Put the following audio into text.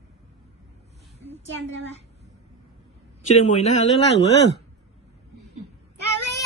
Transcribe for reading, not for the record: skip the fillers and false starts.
ចាំទៅ ច្រៀងមួយណាលឿនឡើងមើល។